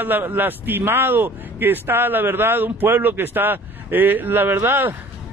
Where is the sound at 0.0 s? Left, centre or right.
Right.